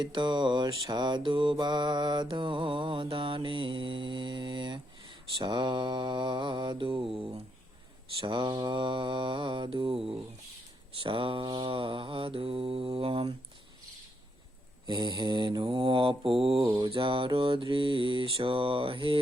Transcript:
সাধুবাদ দানে। সাধু, সাধু, সাধু। এহেন পূজার দৃশ্য।